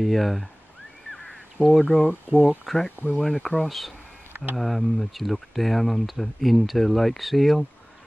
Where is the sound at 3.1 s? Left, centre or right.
Centre.